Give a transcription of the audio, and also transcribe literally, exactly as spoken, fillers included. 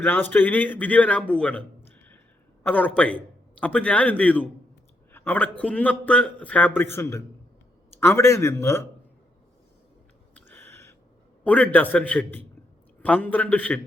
Last ഇനി വിധി വരാൻ പോവുകയാണ്, അത് ഉറപ്പായി. അപ്പം ഞാൻ എന്ത് ചെയ്തു, അവിടെ കുന്നത്ത് ഫാബ്രിക്സ് ഉണ്ട്, അവിടെ നിന്ന് ഒരു ഡസൻ ഷെഡ്ഡി, പന്ത്രണ്ട് ഷെഡ്ഡി.